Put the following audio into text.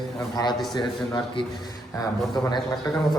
ভাড়া দিচ্ছে, এর জন্য আর কি বর্তমানে 1 লাখ টাকার মতো।